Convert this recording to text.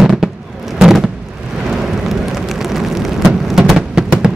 (no speech)